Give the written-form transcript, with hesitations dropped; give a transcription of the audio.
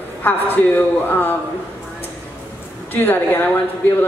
Have to do that again. I wanted to be able to.